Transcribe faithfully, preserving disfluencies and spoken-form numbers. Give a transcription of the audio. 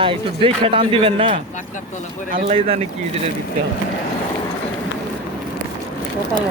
একটু দেখে টান দিবেন না, আল্লাহ জানে কি যেটা দিতে হবে। কপাল।